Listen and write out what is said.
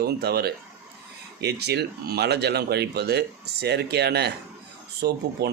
தவறு. எச்சில், மலஜலம் கழிப்பது, செயற்கையான சோப்பு போன்ற.